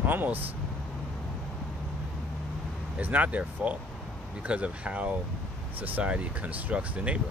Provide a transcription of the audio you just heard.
Almost, it's not their fault because of how society constructs the neighborhood.